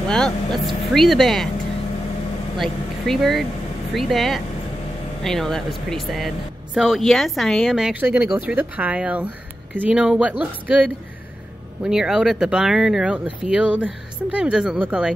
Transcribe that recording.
Well, let's free the bat. Like free bird, free bat. I know that was pretty sad. So yes, I am actually going to go through the pile because you know what looks good when you're out at the barn or out in the field sometimes doesn't look all that